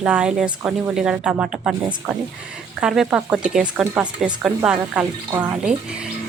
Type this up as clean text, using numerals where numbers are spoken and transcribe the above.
Oil వేసుకొని ఉల్లిగడ్డ టమాటా పండు వేసుకొని కరివేపాకు కొద్దిగా వేసుకొని పసుపు వేసుకొని బాగా కలుపుకోవాలి.